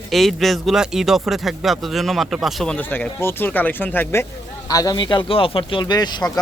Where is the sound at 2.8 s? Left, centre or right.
Left.